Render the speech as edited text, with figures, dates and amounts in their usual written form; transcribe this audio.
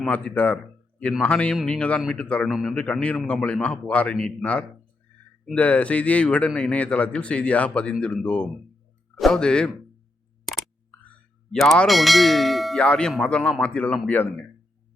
மாற்றிட்டார். என் மகனையும் நீங்கள் தான் மீட்டு தரணும் என்று கண்ணீரும் கம்பளையுமாக புகாரை நீட்டினார். இந்த செய்தியை விகடன் இணையதளத்தில் செய்தியாக பதிந்திருந்தோம். அதாவது யாரை வந்து யாரையும் மதம்லாம் மாற்றிடலாம் முடியாதுங்க.